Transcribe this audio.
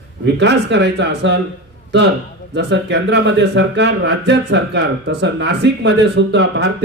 विकास करायचा असेल तर जसं केंद्रामध्ये सरकार, राज्यात सरकार, तसं नाशिकमध्ये सुद्धा भारतीय.